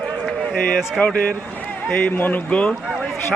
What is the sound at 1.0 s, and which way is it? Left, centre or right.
A man's voice, left.